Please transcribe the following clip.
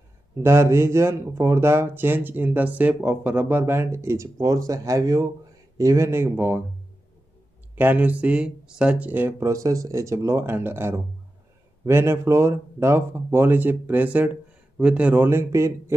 The reason for the change in the shape of a rubber band is force. Have you even a ball? Can you see such a process as a blow and arrow? When a flour dough ball is pressed with a rolling pin,